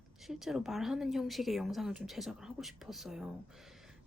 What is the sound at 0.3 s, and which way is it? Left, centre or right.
A woman's voice, centre.